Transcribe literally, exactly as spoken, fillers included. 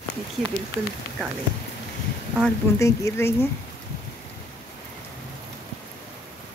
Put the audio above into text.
देखिए बिल्कुल काले और बूंदें गिर रही हैं।